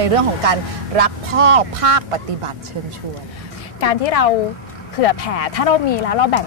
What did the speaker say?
ในเรื่องของการรักพ่อภาคปฏิบัติเชิญชวน การที่เราเผื่อแผ่ถ้าเรามีแล้วเราแบ่ง